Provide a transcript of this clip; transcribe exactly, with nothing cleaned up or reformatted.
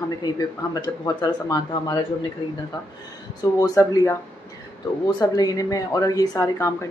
हमें कहीं पे हम मतलब बहुत सारा सामान था हमारा जो हमने ख़रीदना था, सो वो सब लिया। तो वो सब लेने में और ये सारे काम करने।